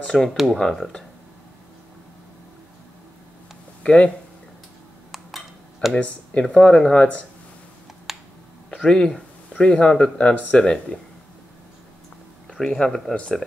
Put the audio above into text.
Soon 200. Okay, and it's in Fahrenheit 370. 370.